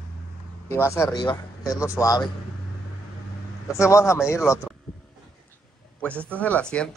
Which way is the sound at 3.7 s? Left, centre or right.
Centre.